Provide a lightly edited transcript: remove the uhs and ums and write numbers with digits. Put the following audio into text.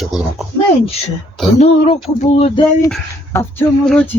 Цього року? Менше. Так? Минулого року було 9, а в цьому році.